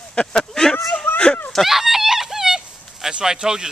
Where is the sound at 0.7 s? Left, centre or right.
Left.